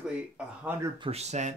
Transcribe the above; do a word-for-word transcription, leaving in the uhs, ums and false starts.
A hundred percent.